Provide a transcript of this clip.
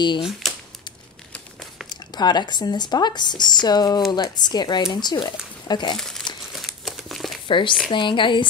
Products in this box, so let's get right into it. Okay, first thing I